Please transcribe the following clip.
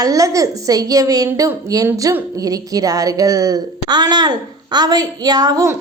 நல்லது செய்ய வேண்டும் என்றும் இருக்கிறார்கள். ஆனால் அவை யாவும்